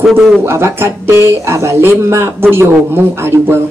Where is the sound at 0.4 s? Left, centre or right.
Right.